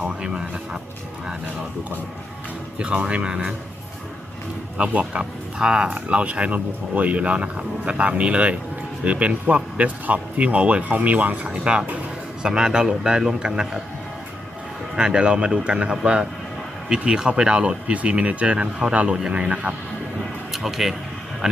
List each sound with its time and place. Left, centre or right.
0.2 s a man's voice: centre
2.7 s speech: right
4.8 s speech: right
11.4 s a man's voice: right
14.9 s a man's voice: centre
20.5 s speech: centre